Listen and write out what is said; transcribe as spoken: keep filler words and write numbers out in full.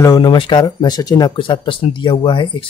Hello नमस्कार, मैं सचिन आपके साथ प्रश्न दिया हुआ है एक।